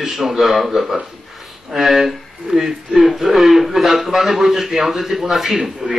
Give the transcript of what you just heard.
Dla partii. Wydatkowane były też pieniądze typu na film, który